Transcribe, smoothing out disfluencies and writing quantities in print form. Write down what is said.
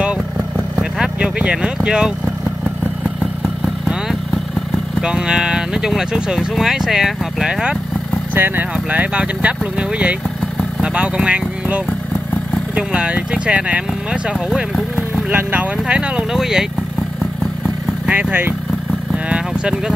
Rồi tháp vô cái về nước vô. Đó. Còn nói chung là số sườn số máy xe hợp lệ hết. Xe này hợp lệ bao tranh chấp luôn nha quý vị, là bao công an luôn. Nói chung là chiếc xe này em mới sở hữu, em cũng lần đầu em thấy nó luôn đó quý vị. Hai thì học sinh có.